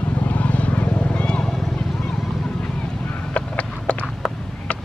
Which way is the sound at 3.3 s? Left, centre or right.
Left.